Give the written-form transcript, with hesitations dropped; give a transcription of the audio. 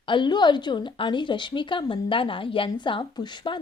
अल्लू अर्जुन आणि रश्मिका मंदाना यांचा पुष्पा.